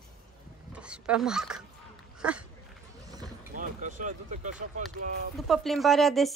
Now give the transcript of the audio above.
Și pe Marc. Marc, așa, du-te că așa faci la... După plimbarea de